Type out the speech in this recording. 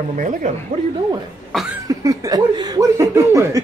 Cameraman, look at him. What are you doing? What are you doing?